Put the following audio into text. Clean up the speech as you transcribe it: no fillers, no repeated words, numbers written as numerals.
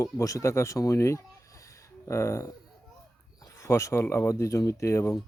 বসে থাকার সময় নেই। ফসল আবাদি জমিতে এবং।